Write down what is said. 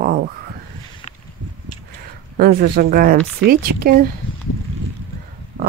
Зажигаем свечки.